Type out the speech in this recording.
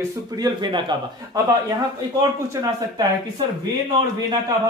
Superior vena cava. अब यहाँ एक और क्वेश्चन आ सकता है कि सर when और वेना कावा।